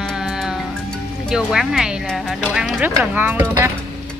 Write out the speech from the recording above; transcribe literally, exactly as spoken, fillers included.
À, vô quán này là đồ ăn rất là ngon luôn ha.